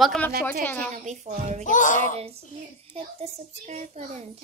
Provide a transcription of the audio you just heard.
Welcome back to our channel. Before we get started, hit the subscribe button.